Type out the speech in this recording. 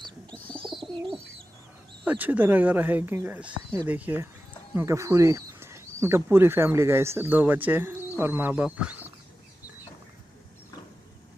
अच्छी तरह का रहेंगे गाइस। ये देखिए इनका पूरी फैमिली गाइस, दो बच्चे और माँ बाप।